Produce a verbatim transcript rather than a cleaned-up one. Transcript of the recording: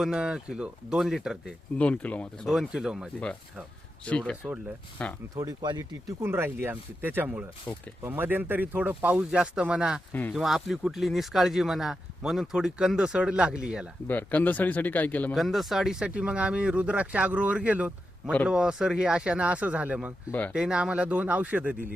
दोन किलो, दोन लिटर ते. दोन किलो मध्ये. दोन किलो मध्ये. बर. हो. तेवढं ठीक आहे. सोडलं. हा. थोडी क्वालिटी टिकून राहिली आमची त्याच्यामुळं. ओके. पण मध्यंतरी थोडं पाऊस जास्त म्हणा हम्म. किंवा आपली कुठली निष्काळजी म्हणा, म्हणून थोडी कंदसड लागली याला. बर, कंदसडीसाठी काय केलं मग? कंदसाडीसाठी मग आम्ही रुद्राक्ष आग्रोवर गेलो. म्हटलं बाबा सर, हे अशानं असं झालं. मग बर त्याने आम्हाला दोन औषधं दिली.